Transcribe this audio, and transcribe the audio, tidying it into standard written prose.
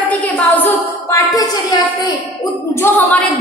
के बावजूद पाठ्यचर्या पे जो हमारे।